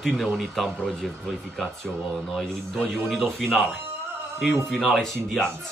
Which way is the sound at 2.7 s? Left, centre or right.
Centre.